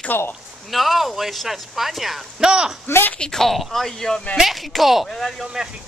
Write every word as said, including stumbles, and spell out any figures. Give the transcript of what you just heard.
No, es a España. No, Mexico. Ay, yo México. Mexico. Voy a dar yo México.